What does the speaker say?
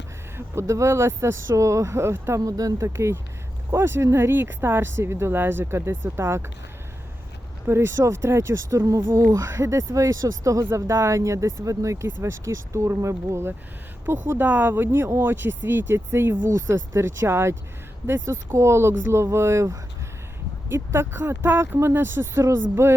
Подивилася, що там один такий, також він на рік старший від Олежика, десь отак. Перейшов в третю штурмову, і десь вийшов з того завдання, десь, видно, якісь важкі штурми були. Похудав, одні очі світяться і вуса стирчать, десь осколок зловив. І так мене щось розбило.